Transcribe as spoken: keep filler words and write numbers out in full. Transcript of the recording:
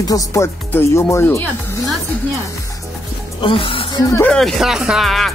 Спать-то, ё-моё. Нет, двенадцать дня. Бля.